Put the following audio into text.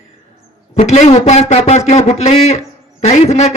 कुठलेही उपास तापास किंवा कुठलेही काहीच न.